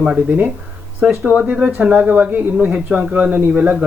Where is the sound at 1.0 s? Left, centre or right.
Right.